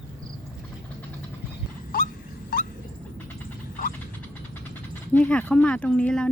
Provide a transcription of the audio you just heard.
นี่ค่ะเข้ามาตรงนี้แล้ว